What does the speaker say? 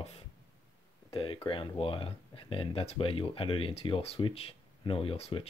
Off the ground wire, and then that's where you'll add it into your switch, and all your switch.